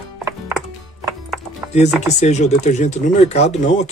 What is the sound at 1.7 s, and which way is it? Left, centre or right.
Speech, centre.